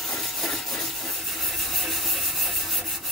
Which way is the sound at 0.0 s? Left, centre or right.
Centre.